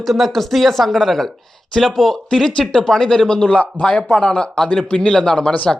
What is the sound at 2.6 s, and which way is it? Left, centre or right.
Speech, left.